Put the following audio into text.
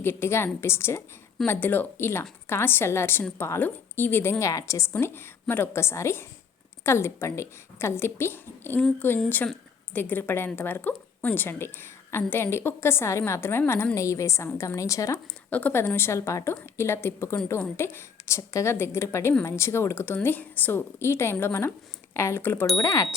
గట్టిగా అనిపిస్తే మధ్యలో ఇలా కాసి చల్లార్చిన పాలు ఈ విధంగా యాడ్ చేసుకుని మరొక్కసారి కలిదిప్పండి. కలిదిప్పి ఇంకొంచెం దగ్గర పడేంత వరకు ఉంచండి. అంతే అండి. ఒక్కసారి మాత్రమే మనం నెయ్యి వేసాం, గమనించారా? ఒక 10 నిమిషాల పాటు ఇలా తిప్పుకుంటూ ఉంటే చక్కగా దగ్గర పడి మంచిగా ఉడుకుతుంది. సో ఈ టైంలో మనం యాలకుల పొడి కూడా యాడ్.